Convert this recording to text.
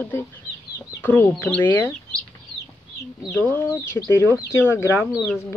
Крупные, до 4 килограмм у нас.